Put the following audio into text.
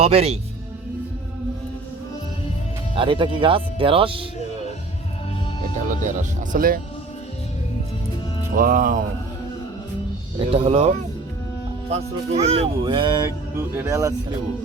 Strawberry. আর এটা কি গাছ? ঢেঁড়স। এটা হলো ঢেঁড়স। আসলে ওয়াও, এটা হলো 5 রকমের লেবু, এক দু, এটা এলাচ লেবু।